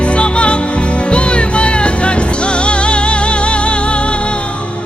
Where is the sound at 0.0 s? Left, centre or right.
Left.